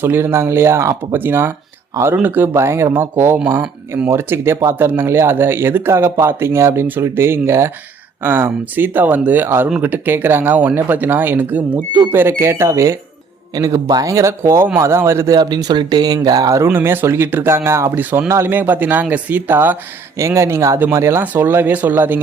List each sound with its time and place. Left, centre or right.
0.0 s speech: right
3.6 s speech: centre
4.1 s speech: right
13.5 s speech: right
15.3 s speech: right
16.6 s speech: right
18.0 s speech: right
18.3 s speech: right
18.5 s speech: right
20.1 s speech: right